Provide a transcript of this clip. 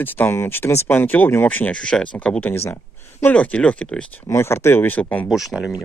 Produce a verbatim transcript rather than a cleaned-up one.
Там четырнадцать с половиной кило в нем вообще не ощущается, он как будто, не знаю. Ну, легкий, легкий, то есть. Мой hardtail весил, по-моему, больше на алюминиевом.